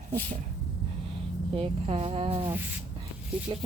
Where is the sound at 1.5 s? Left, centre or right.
Right.